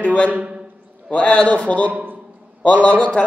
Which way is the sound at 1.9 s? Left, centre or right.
Right.